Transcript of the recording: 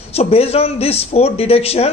So based on this four detection,